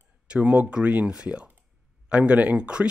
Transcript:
to a more green feel. I'm going to increase